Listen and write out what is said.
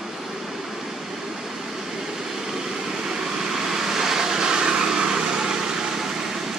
(no speech)